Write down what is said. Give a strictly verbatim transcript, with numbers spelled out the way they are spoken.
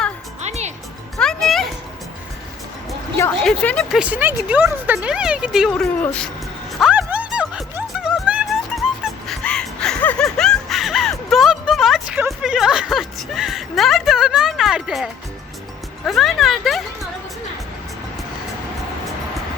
Hani? Hani? Ya Efe'nin peşine gidiyoruz da nereye gidiyoruz? Aa, buldu. Buldu vallahi buldu buldu. Dondum, aç kapıyı aç. Nerede Ömer nerede? Ömer nerede? Arabası nerede?